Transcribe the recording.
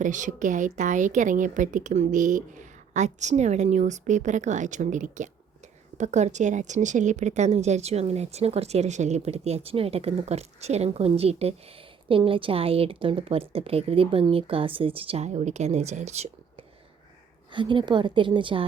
ഫ്രഷൊക്കെ ആയി താഴേക്ക് ഇറങ്ങിയപ്പോഴത്തേക്കും ദേ അച്ഛനവിടെ ന്യൂസ് പേപ്പറൊക്കെ വായിച്ചുകൊണ്ടിരിക്കുക. അപ്പോൾ കുറച്ച് നേരം അച്ഛനെ ശല്യപ്പെടുത്താമെന്ന് വിചാരിച്ചു. അങ്ങനെ അച്ഛനെ കുറച്ച് നേരം ശല്യപ്പെടുത്തി. അച്ഛനുമായിട്ടൊക്കെ ഒന്ന് കുറച്ച് നേരം കൊഞ്ചിയിട്ട് ഞങ്ങൾ ചായ എടുത്തുകൊണ്ട് പുറത്തെ പ്രകൃതി ഭംഗിയൊക്കെ ആസ്വദിച്ച് ചായ കുടിക്കാമെന്ന് വിചാരിച്ചു. അങ്ങനെ പുറത്തിരുന്ന് ചായ.